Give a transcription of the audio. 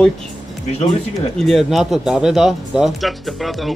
Виждал ли си ги, не? Или едната, да бе, да. Чатите правят едно.